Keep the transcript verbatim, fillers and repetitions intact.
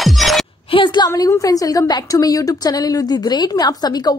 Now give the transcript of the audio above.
हे अस्सलाम वालेकुम friends, welcome back to my YouTube channel the great में आप सभी का।